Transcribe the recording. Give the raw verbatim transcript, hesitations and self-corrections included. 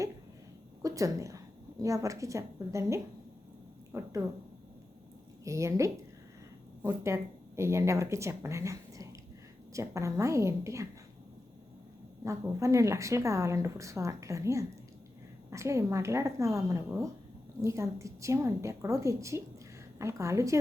కూర్చుంది. ఎవరికి చెప్పొద్దండి, ఒట్టు వేయండి, ఒట్టు వేయండి, ఎవరికి చెప్పనని అంది. చెప్పనమ్మా ఏంటి అన్న. నాకు పన్నెండు లక్షలు కావాలండి ఇప్పుడు స్పాట్లోని అంది. అసలు ఏం మాట్లాడుతున్నావమ్మ నువ్వు, నీకు అంత ఇచ్చామంటే ఎక్కడో తెచ్చి వాళ్ళ కాళ్ళు.